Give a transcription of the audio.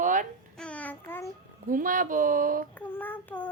ঘুমাবো। ঘুমাবো।